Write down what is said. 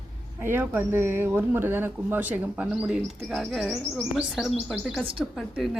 ஐயாவுக்கு வந்து ஒரு முறை தானே கும்பாபிஷேகம் பண்ண முடியுன்றதுக்காக ரொம்ப சிரமப்பட்டு கஷ்டப்பட்டு.